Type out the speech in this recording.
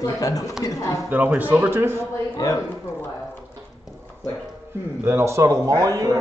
Then I'll play Silvertooth. Yep. Like, Then I'll Subtle Maul you.